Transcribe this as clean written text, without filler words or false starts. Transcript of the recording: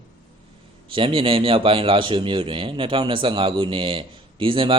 ရှမ်းပြည်နယ်မြောက်ပိုင်းလားရှိုးမြို့တွင်2025ခုနှစ်ဒီဇင်ဘာ